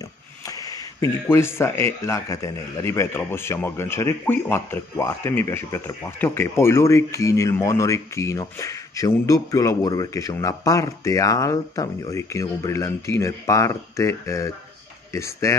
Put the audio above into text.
Quindi questa è la catenella, ripeto, la possiamo agganciare qui o a tre quarti, mi piace più a tre quarti. Ok, poi l'orecchino, il monorecchino, c'è un doppio lavoro perché c'è una parte alta, quindi orecchino con brillantino e parte esterna.